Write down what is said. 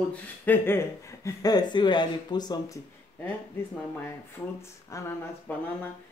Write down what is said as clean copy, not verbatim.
See where I dey put something. Eh? This na my fruit, ananas, banana.